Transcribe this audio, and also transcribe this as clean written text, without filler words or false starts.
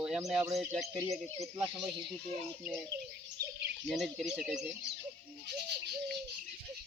તો એમને આપણે ચેક કરીએ કે કેટલા સમય સુધી તે ઊંટને મેનેજ કરી શકે છે.